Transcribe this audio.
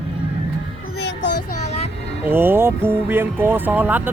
ภูเวียงโกซอรัส โอ้ภูเวียงโกซอรัสนะ